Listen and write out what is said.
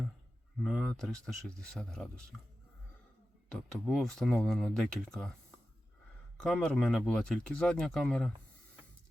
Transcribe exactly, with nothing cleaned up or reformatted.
На триста шістдесят градусів. Тобто було встановлено декілька камер. У мене була тільки задня камера.